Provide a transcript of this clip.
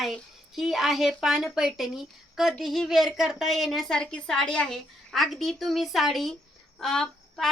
ही आहे पान पैठणी. कधीही वेअर करता येण्यासारखी साडी आहे. अगदी तुम्ही साडी.